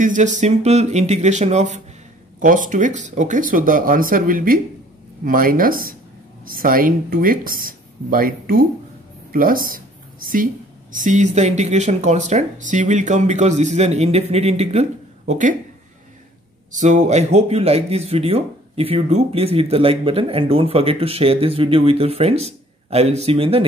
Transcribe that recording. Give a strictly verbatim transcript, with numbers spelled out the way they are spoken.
Is just simple integration of cos two x. Okay, so the answer will be minus sine two x by two plus c. C is the integration constant. C will come because this is an indefinite integral. Okay, so I hope you like this video. If you do, please hit the like button and don't forget to share this video with your friends. I will see you in the next.